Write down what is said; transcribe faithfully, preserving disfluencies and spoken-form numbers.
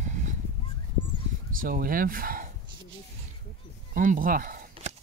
So we have Ambra.